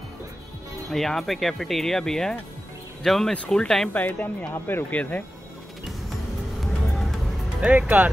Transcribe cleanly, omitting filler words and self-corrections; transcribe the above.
यहाँ पे कैफेटेरिया भी है। जब हम स्कूल टाइम पे आए थे हम यहाँ पे रुके थे।